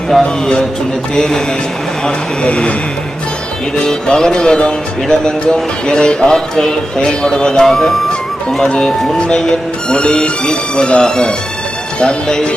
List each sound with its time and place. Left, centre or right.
0.1 s speech: centre
3.8 s speech: centre